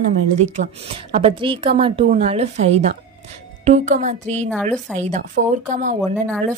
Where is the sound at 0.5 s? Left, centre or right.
Right.